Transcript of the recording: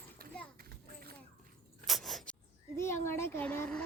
ഇത് ഞങ്ങളുടെ കിണറിന്റെ.